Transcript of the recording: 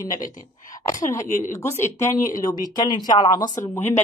النباتات. آخر الجزء الثاني اللي بيتكلم فيه على العناصر المهمة.